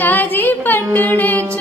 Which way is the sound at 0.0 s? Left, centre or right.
Left.